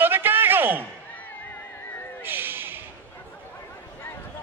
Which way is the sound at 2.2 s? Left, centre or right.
Right.